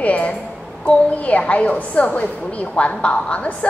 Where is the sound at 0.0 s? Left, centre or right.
Left.